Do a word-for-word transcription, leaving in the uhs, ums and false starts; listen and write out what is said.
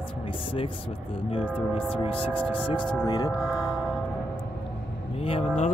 twenty-six with the new thirty-three sixty-six to lead it. May have another.